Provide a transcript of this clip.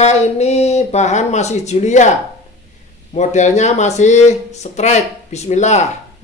Ini bahan masih Julia. Modelnya masih strike. Bismillah.